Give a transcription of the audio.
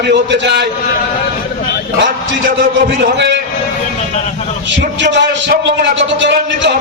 আমি বলতে চাই, রাত্রি যত গভীর হবে, সূর্যোদয়ের সম্ভাবনা তত ত্বরান্বিত হবে।